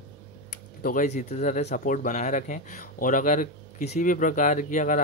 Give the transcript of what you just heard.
तो गाइस इसी तरह सपोर्ट बनाए रखें, और अगर किसी भी प्रकार की अगर